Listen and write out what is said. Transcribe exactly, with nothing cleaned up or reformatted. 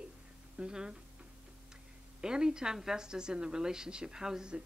Mm-hmm. Anytime Vesta's in the relationship, how is it?